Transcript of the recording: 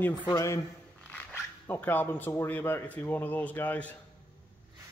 Frame, no carbon to worry about if you're one of those guys.